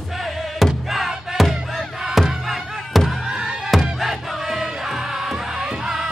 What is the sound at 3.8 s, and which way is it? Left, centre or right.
Crowd, centre.